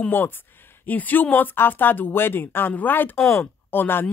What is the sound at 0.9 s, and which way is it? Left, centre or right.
A woman's voice, left.